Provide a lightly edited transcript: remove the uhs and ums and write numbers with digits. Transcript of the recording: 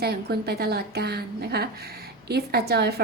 ใจของคุณไปตลอดกาลนะคะ It's a joy.